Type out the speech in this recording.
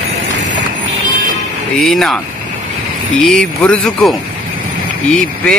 ఈయన ఈ బురుజుకు ఈ పేరు.